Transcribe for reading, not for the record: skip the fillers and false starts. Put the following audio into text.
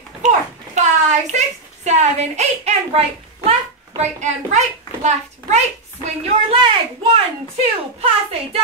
4, 5, 6, 7, 8, and right, left, right, and right, left, right. Swing your leg. 1, 2, passe.